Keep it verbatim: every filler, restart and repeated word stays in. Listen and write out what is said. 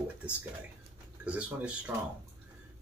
With this guy, because this one is strong.